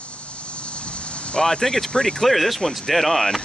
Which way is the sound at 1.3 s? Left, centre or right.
Left.